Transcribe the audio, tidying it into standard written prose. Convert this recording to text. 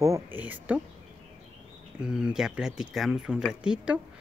Esto, ya platicamos un ratito.